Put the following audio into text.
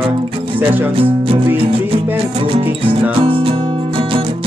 Sessions, movie trip, and cooking snacks.